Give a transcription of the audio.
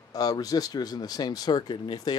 resistors in the same circuit, and if they